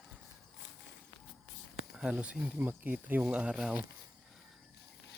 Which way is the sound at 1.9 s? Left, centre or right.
Centre.